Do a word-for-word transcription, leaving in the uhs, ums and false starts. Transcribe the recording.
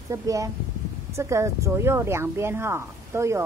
这边这个左右两边哈都有。